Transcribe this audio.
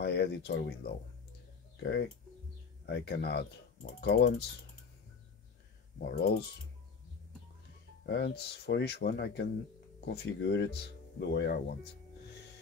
My editor window. Okay, I can add more columns, more rows, and for each one I can configure it the way I want.